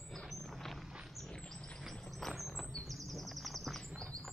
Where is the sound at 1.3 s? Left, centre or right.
Centre.